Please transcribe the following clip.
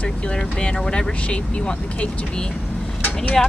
Circular bin or whatever shape you want the cake to be. And you